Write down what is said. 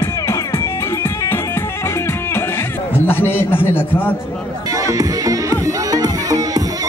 نحن الأكراد.